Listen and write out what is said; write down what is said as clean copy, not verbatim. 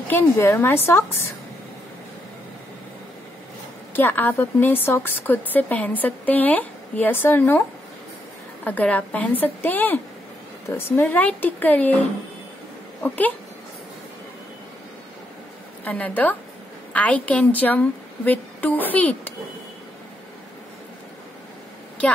Can wear my socks. क्या आप अपने सॉक्स खुद से पहन सकते हैं? यस और नो? अगर आप पहन सकते हैं तो उसमें राइट टिक करिए। Okay. Another, I can jump with 2 feet. क्या